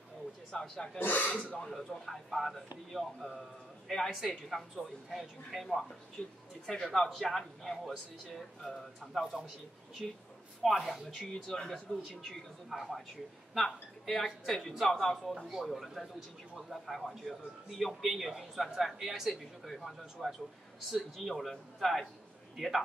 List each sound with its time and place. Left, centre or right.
0.5 s a man's voice: centre
0.9 s speech: left
1.6 s a man's voice: centre
6.2 s speech: left
6.8 s a man's voice: centre